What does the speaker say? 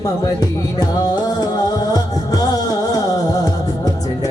Medina.